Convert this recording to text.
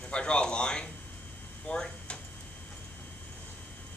If I draw a line for it,